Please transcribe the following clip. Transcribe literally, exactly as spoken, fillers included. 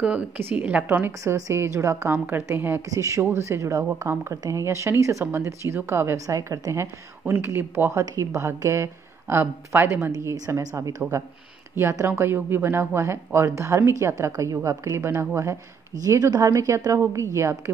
किसी इलेक्ट्रॉनिक्स से जुड़ा काम करते हैं, किसी शोध से जुड़ा हुआ काम करते हैं या शनि से संबंधित चीज़ों का व्यवसाय करते हैं, उनके लिए बहुत ही भाग्य फ़ायदेमंद ये समय साबित होगा। यात्राओं का योग भी बना हुआ है और धार्मिक यात्रा का योग आपके लिए बना हुआ है। ये जो धार्मिक यात्रा होगी ये आपके